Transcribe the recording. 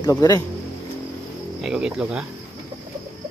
Itlog dire. Ay kog itlog ha.